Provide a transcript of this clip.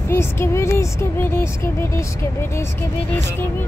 Skibidi skibidi skibidi skibidi skibidi skibidi.